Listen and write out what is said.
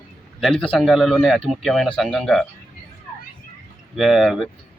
దళిత సంఘాలలోనే అతి ముఖ్యమైన సంఘంగా.